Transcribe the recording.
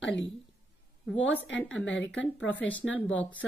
Ali was an American professional boxer.